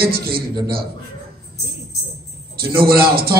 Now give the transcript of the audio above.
Educated enough to know what I was talking.